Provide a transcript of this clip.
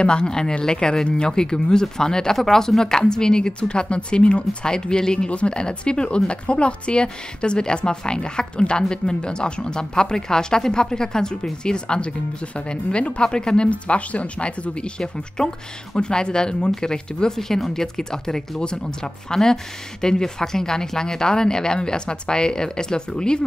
Wir machen eine leckere Gnocchi-Gemüsepfanne. Dafür brauchst du nur ganz wenige Zutaten und 10 Minuten Zeit. Wir legen los mit einer Zwiebel und einer Knoblauchzehe. Das wird erstmal fein gehackt und dann widmen wir uns auch schon unserem Paprika. Statt dem Paprika kannst du übrigens jedes andere Gemüse verwenden. Wenn du Paprika nimmst, wasch sie und schneide sie so wie ich hier vom Strunk und schneide sie dann in mundgerechte Würfelchen. Und jetzt geht's auch direkt los in unserer Pfanne, denn wir fackeln gar nicht lange darin. Erwärmen wir erstmal 2 Esslöffel Olivenöl.